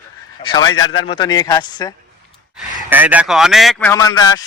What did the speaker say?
সবাই যার যার মতো নিয়ে খাচ্ছে। এই দেখো অনেক মেহমানরা।